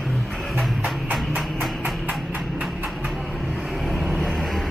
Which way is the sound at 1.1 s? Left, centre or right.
Centre.